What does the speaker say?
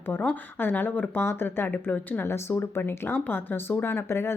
போகிறோம். அதனால் ஒரு பாத்திரத்தை அடுப்பில் வச்சு நல்லா சூடு பண்ணிக்கலாம். பாத்திரம் சூடான பிறகு.